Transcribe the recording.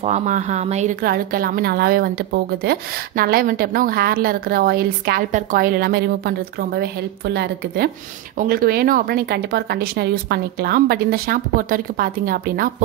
Form ஆகாமல் இருக்கிற அழுக்கு எல்லாமே நல்லாவே வந்துட்டு போகுது. நல்லா வந்துட்டு எப்படின்னா உங்கள் ஹேரில் இருக்கிற ஆயில், ஸ்கேல்பில் இருக்க ஆயில் எல்லாமே ரிமூவ் பண்ணுறதுக்கு ரொம்பவே ஹெல்ப்ஃபுல்லாக இருக்குது. உங்களுக்கு வேணும் அப்படின்னா நீங்கள் கண்டிப்பாக ஒரு கண்டிஷனர் யூஸ் பண்ணிக்கலாம். பட் இந்த ஷாம்பு பொறுத்த வரைக்கும் பார்த்தீங்க அப்படின்னா